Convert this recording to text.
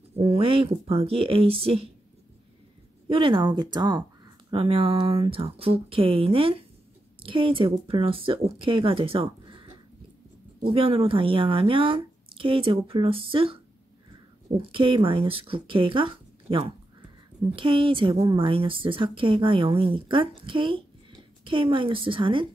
5a 곱하기 ac 요래 나오겠죠. 그러면 자, 9k는 k제곱 플러스 5k가 돼서 우변으로 다 이항하면 k제곱 플러스 5k 마이너스 9k가 0. k제곱 마이너스 4k가 0이니까 k 마이너스 4는